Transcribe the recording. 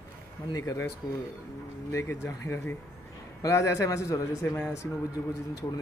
मन नहीं कर रहा है इसको लेके जाने का भी। मतलब आज ऐसा मैसेज हो रहा है जैसे मैं सीमा बुज्जू को जिस दिन छोड़ने।